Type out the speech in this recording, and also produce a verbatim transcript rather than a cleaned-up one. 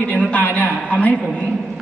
เอโนตาเนี่ยทำให้ผม